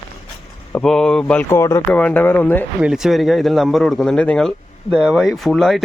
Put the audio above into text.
അപ്പോൾ ബൾക്ക് ഓർഡറൊക്കെ വേണ്ടവർ ഒന്ന് വിളിച്ചു വരിക. ഇതിൽ നമ്പർ കൊടുക്കുന്നുണ്ട്. നിങ്ങൾ ദയവായി ഫുള്ളായിട്ട്.